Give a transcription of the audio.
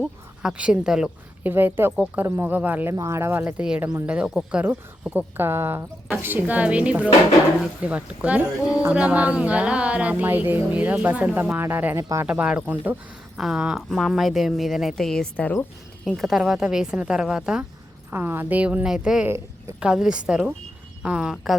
అక్షింతలు ఇవైతే ఒక్కొక్కరు మగవాళ్ళే, ఆడవాళ్ళైతే చేయడం ఉండదు. ఒక్కొక్కరు ఒక్కొక్క అక్షింతలని పసుపు అన్నిటిని పట్టుకొని అమ్మవారి మీద, మా అమ్మాయి దేవి మీద బసంతం ఆడారి అనే పాట పాడుకుంటూ మా అమ్మాయి దేవి మీదనైతే వేస్తారు. ఇంకా తర్వాత వేసిన తర్వాత దేవుణ్ణి అయితే కదిలిస్తారు.